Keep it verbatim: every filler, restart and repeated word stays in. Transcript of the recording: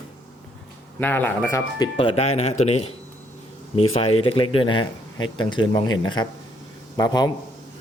หน้าหลังนะครับ ปิดเปิดได้นะฮะตัวนี้ มีไฟเล็ก ๆ ด้วยนะฮะ ให้กลางคืนมองเห็นนะครับ มาพร้อม